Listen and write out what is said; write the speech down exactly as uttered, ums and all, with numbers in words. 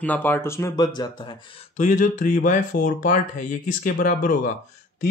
Part उसमें बच जाता है। तो ये जो three by four part है ये किसके बराबर होगा?